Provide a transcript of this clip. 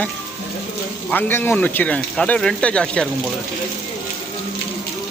அங்கங்கே ஒன்று வச்சுருக்காங்க. கடை ரெண்ட்டே ஜாஸ்தியாக இருக்கும் போல.